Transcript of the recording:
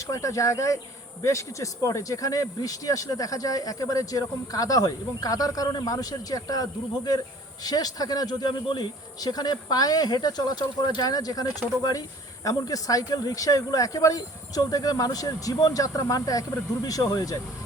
কয়েকটা জায়গায় বেশ কিছু স্পটে যেখানে বৃষ্টি আসলে দেখা যায় একেবারে যেরকম কাদা হয় এবং কাদার কারণে মানুষের যে একটা দুর্ভোগের শেষ থাকে না, যদি আমি বলি, সেখানে পায়ে হেঁটে চলাচল করা যায় না, যেখানে ছোট গাড়ি এমনকি সাইকেল, রিক্সা এগুলো একেবারেই চলতে গেলে মানুষের জীবনযাত্রা মানটা একেবারে দুর্বিষহ হয়ে যায়।